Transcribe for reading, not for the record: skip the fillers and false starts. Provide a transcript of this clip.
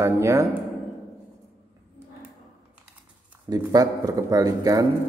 Lipat berkebalikan.